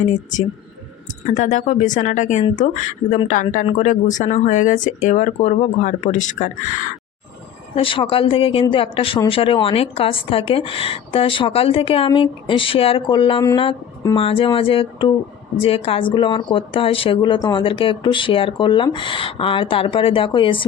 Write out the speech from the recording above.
নিচ্ছি। তা দেখো বিছানাটা কিন্তু একদম টান টান করে গুছানো হয়ে গেছে। এবার করব ঘর পরিষ্কার। সকাল থেকে কিন্তু একটা সংসারে অনেক কাজ থাকে, তা সকাল থেকে আমি শেয়ার করলাম না, মাঝে মাঝে একটু যে কাজগুলো আমার করতে হয় সেগুলো তোমাদেরকে একটু শেয়ার করলাম। আর তারপরে দেখো।